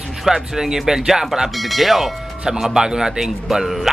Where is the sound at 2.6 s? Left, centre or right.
Centre.